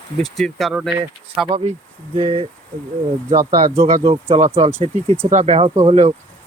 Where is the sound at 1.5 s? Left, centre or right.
Right.